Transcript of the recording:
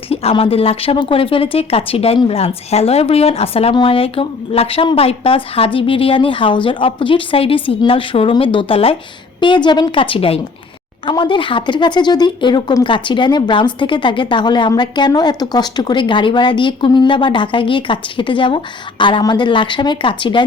আমাদের লাকসামও করে ফেলেছে কাচ্চি ডাইন branch. Hello everyone, আসসালামু আলাইকুম। লাকসাম বাইপাস হাজি বিরিয়ানি হাউসের অপোজিট সাইডে সিগন্যাল শোরুমের দোতলায় পেয়ে যাবেন কাচ্চি ডাইন। আমাদের হাতের কাছে যদি এরকম কাচ্চি ডাইনের ব্রাঞ্চ থেকে থাকে, তাহলে আমরা কেন এত কষ্ট করে গাড়ি ভাড়া দিয়ে কুমিল্লা বা ঢাকা গিয়ে কাচ্চি খেতে যাব? আর আমাদের লাকসামের কাচ্চি ডাইন।